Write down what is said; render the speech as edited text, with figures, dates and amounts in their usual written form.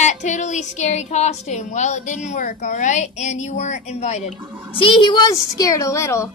That totally scary costume. Well, it didn't work, alright? And you weren't invited. See, he was scared a little.